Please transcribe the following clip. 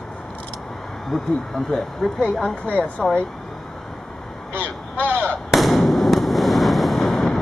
Repeat, unclear. Repeat, unclear, sorry. Fire!